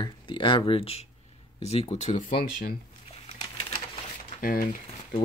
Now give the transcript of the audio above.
The average is equal to the function, and the